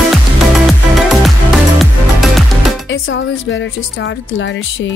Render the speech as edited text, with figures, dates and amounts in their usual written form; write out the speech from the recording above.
It's always better to start with the lighter shade.